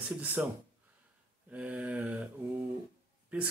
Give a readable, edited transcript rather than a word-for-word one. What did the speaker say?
Nessa edição, o